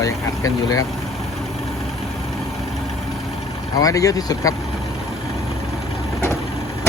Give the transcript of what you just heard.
ยังอัดกันอยู่เลยครับ เอาให้ได้เยอะที่สุดครับ